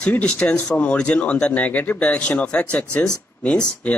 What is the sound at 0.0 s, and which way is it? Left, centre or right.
Speech, left.